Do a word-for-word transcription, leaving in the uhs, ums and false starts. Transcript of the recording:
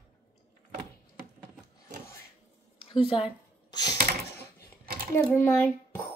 Who's that? Never mind.